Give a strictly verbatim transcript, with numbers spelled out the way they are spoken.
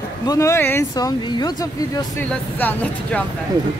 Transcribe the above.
Bunu en son bir YouTube videosuyla size anlatacağım ben.